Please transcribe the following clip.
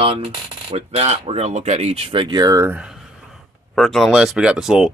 Done with that, we're going to look at each figure. First on the list, we got this little